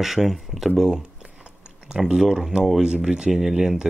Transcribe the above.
Это был обзор нового изобретения ленты.